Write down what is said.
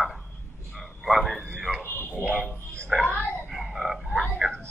Planning is your number one step before you get to.